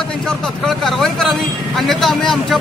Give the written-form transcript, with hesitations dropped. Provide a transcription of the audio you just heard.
त्यांच्यावर तात्काळ कारवाई करावी, अन्यथा आम्ही आमच्या.